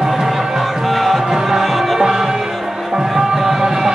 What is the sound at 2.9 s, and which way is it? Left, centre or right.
Music, centre.